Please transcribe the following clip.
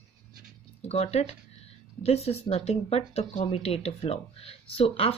Got it? This is nothing but the commutative law. So